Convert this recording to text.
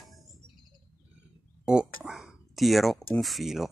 O tiro un filo.